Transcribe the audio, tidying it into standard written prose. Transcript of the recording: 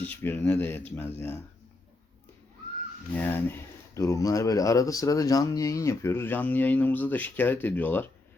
Hiçbirine de yetmez ya. Yani durumlar böyle. Arada sırada canlı yayın yapıyoruz. Canlı yayınımızı da şikayet ediyorlar.